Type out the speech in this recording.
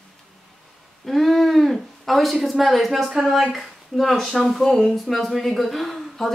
I wish you could smell it. It smells kind of like, I don't know, shampoo. It smells really good. How do